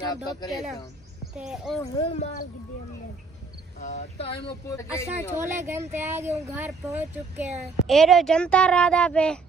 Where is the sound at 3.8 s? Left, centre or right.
Left.